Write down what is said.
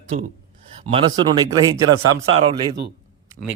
మనస్సును నిగ్రహించిన సంసారం లేదు.